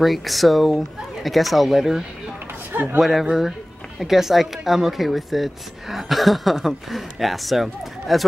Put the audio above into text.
Break, so I guess I'll let her. Whatever. I guess I'm okay with it. Yeah, so that's what.